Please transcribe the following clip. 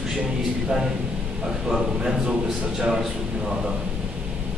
Изкушение и изпитание, а като аргумент за обезсърчаване с отминала дата.